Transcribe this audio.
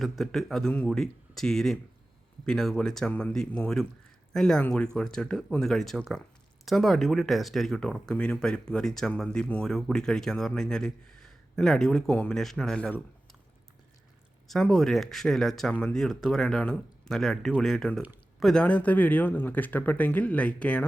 എടുത്തിട്ട് അതും കൂടി ചീരയും പിന്നെ അതുപോലെ ചമ്മന്തി മോരും എല്ലാം കൂടി കുഴച്ചിട്ട് ഒന്ന് കഴിച്ച് നോക്കാം. സംഭവം അടിപൊളി ടേസ്റ്റ് ആയിരിക്കും കേട്ടോ. ഉണക്കമീനും പരിപ്പ് കറിയും ചമ്മന്തി മോരോ കൂടി കഴിക്കാമെന്ന് പറഞ്ഞു കഴിഞ്ഞാൽ നല്ല അടിപൊളി കോമ്പിനേഷനാണ് എല്ലാതും. സംഭവം ഒരു രക്ഷയില്ല. ചമ്മന്തി എടുത്തു പറയേണ്ടതാണ്, നല്ല അടിപൊളിയായിട്ടുണ്ട്. അപ്പോൾ ഇതാണ് ഇന്നത്തെ വീഡിയോ. നിങ്ങൾക്ക് ഇഷ്ടപ്പെട്ടെങ്കിൽ ലൈക്ക് ചെയ്യണം.